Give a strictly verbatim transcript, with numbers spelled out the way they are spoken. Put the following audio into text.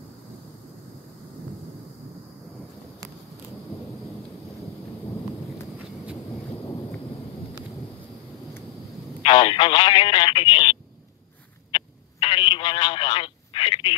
Sixty.